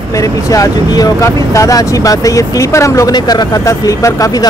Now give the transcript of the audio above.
मेरे पीछे आ चुकी है और काफ़ी ज़्यादा अच्छी बात है। ये स्लीपर हम लोगों ने कर रखा था, स्लीपर काफ़ी ज़्यादा।